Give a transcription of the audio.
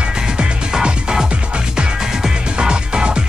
(no speech)